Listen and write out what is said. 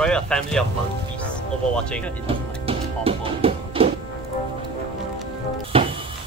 A family of monkeys overwatching. It doesn't like topple.